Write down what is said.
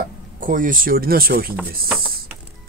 こういうしおりの商品です。